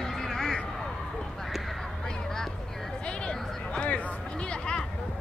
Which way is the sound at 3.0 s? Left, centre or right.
Left.